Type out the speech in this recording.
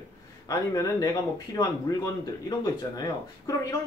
아니면은 내가 뭐 필요한 물건들 이런 거 있잖아요. 그럼 이런